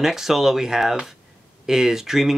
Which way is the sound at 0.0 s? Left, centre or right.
Centre.